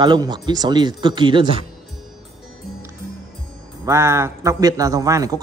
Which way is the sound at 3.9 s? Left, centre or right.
Centre.